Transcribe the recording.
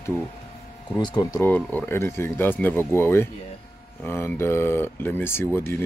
To cruise control or anything, that's never go away. Yeah. And let me see what you need.